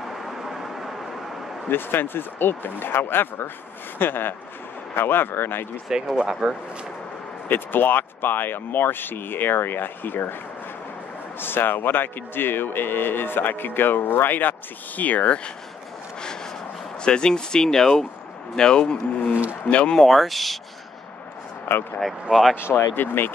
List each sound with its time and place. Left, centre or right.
0.0 s vehicle: centre
1.7 s speech: left
5.9 s speech: centre
7.4 s speech: left
11.3 s speech: left
15.0 s speech: left
17.0 s speech: left
20.0 s speech: centre
21.7 s speech: left
22.3 s speech: centre
22.6 s speech: left